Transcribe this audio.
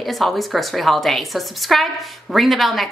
Is always grocery haul day. So subscribe, ring the bell next.